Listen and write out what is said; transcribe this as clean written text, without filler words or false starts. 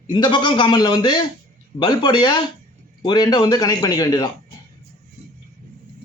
இந்த பக்கம் காமனில் வந்து பல்போடைய ஒரு எண்டை வந்து கனெக்ட் பண்ணிக்க வேண்டியதுதான்.